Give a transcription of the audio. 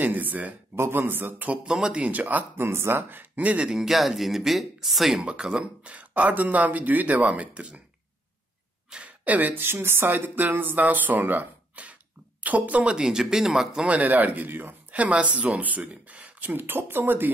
Annenize, babanıza toplama deyince aklınıza nelerin geldiğini bir sayın bakalım. Ardından videoyu devam ettirin. Evet, şimdi saydıklarınızdan sonra toplama deyince benim aklıma neler geliyor? Hemen size onu söyleyeyim. Şimdi toplama deyince